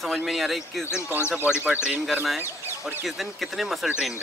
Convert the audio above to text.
समझ में नहीं आ रहा है किस दिन कौन सा body part train करना है और किस दिन कितने मसल ट्रेन।